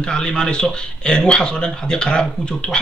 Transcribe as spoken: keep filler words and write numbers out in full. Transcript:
Aad la imaanayso, waxaas oo dhan, haddii qaraaba kuu joogto.